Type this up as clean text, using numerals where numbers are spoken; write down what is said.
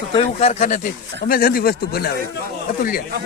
તો એવું કારખાનેથી અમે જ હંધી વસ્તુ બનાવી. અતુલ્ય.